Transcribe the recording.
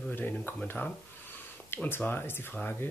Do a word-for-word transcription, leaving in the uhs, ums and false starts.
Würde in den Kommentaren. Und zwar ist die Frage,